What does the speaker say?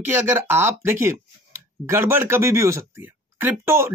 कि अगर आप देखिए, गड़बड़ कभी भी हो सकती है। क्रिप्टो।